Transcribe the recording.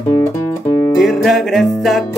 Y regresa.